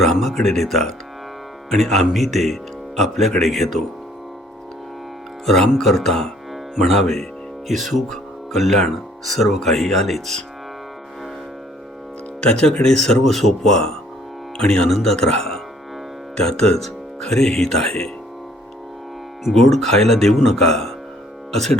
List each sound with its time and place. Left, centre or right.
0.0 s speech: centre
5.8 s speech: centre
12.4 s speech: centre
14.8 s speech: centre
19.5 s speech: centre